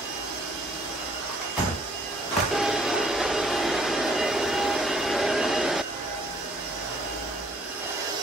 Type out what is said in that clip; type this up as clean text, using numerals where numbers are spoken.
(no speech)